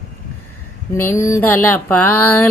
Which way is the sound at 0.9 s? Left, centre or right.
Centre.